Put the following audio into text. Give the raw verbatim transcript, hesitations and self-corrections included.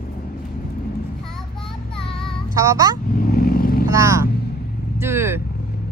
잡아봐. 잡아봐. 하나, 둘.